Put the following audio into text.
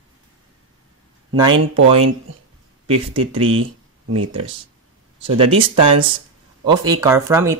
9.53 meters. So the distance of a car from a